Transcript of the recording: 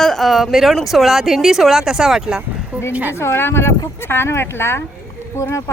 मिरवणूक सोहळा, दिंडी सोहळा कसा वाटला? दिंडी सोहळा मला खूप छान वाटला पूर्ण.